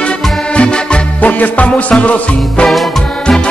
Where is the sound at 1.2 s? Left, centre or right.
Left.